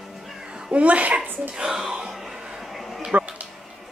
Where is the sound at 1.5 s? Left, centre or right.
Centre.